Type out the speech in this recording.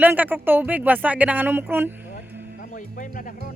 Lang ka kog tubig, basa gid ang ano mo kron. Kamoy pay man na kron.